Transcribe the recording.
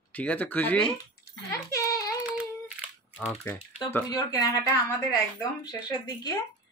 ঠিক আছে, খুশি? ওকে। তো পুজোর কেনাকাটা আমাদের একদম শেষের দিকে।